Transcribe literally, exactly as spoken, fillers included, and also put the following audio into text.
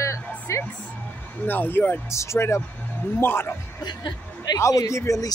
Six? No, you're a straight up model. I would Thank you. give you at least.